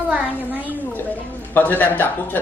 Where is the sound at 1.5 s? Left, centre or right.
Left.